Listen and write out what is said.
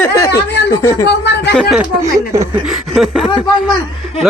আমি আর লোকের বৌমার ডাকি, একটা বৌমা এনে দাও। আমার বৌমা।